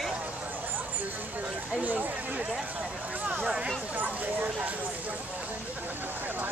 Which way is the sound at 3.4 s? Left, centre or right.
Centre.